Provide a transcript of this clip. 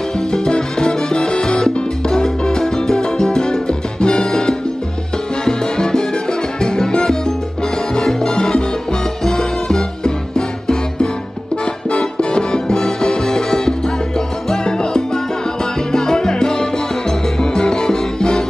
Algo nuevo para bailar. Oye, no.